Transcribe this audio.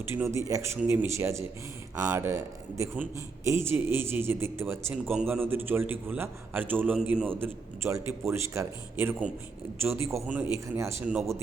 দুটি নদী একসঙ্গে মিশে আছে। আর দেখুন, এই যে দেখতে পাচ্ছেন, গঙ্গা নদীর জলটি ঘোলা আর জলঙ্গি নদীর জলটি পরিষ্কার। এরকম যদি কখনো এখানে আসেন নবদ্বীপ।